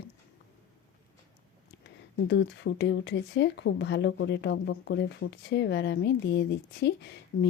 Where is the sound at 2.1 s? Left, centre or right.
Left.